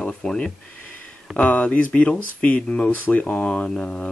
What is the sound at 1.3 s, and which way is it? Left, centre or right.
Speech, left.